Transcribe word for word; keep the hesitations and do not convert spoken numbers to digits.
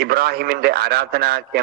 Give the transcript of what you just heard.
ഇബ്രാഹിമിന്റെ ആരാധനാ.